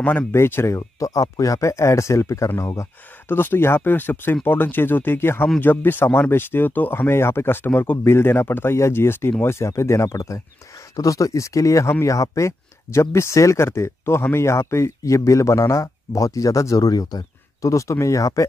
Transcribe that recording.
सामान बेच रहे हो तो आपको यहाँ पे ऐड सेल पे करना होगा। तो दोस्तों यहाँ पे सबसे इंपॉर्टेंट चीज़ होती है कि हम जब भी सामान बेचते हो तो हमें यहाँ पे कस्टमर को बिल देना पड़ता है या GST invoice यहाँ पे देना पड़ता है। तो दोस्तों इसके लिए हम यहाँ पे जब भी सेल करते तो हमें यहाँ पे ये बिल बनाना बहुत ही ज़्यादा ज़रूरी होता है। तो दोस्तों मैं यहाँ पे